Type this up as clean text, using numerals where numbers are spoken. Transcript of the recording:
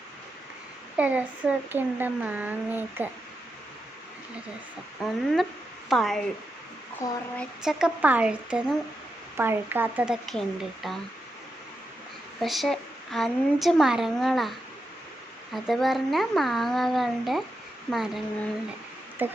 നല്ല രസമൊക്കെ ഉണ്ട് മാങ്ങയൊക്കെ, നല്ല രസം. ഒന്ന് കുറച്ചൊക്കെ പഴുത്തതും പഴുക്കാത്തതൊക്കെ ഉണ്ട് കേട്ടോ. പക്ഷെ 5 മരങ്ങളാ. അത് പറഞ്ഞാൽ മാങ്ങകളുടെ മരങ്ങളുടെ. ഇത്.